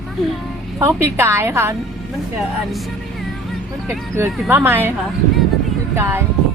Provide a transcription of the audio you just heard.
ของปีกายค่ะ มันก็เกิดขึ้นมาใหม่ค่ะ ปีกาย